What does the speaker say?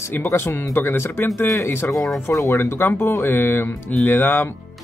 Invocas un token de serpiente y Sargon Follower en tu campo. Le da.